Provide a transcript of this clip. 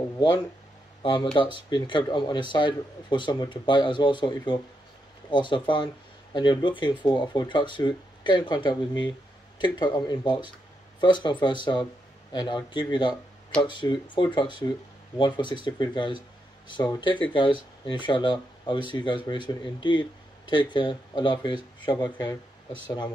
One that's been kept on the side for someone to buy as well. So if you're also a fan and you're looking for a full tracksuit, get in contact with me, TikTok inbox, first come first serve, and I'll give you that tracksuit, full tracksuit, 1 for 60 quid, guys. So take it, guys, and inshallah I will see you guys very soon indeed. Take care. Allah Hafiz. Shabba khair. Assalamu.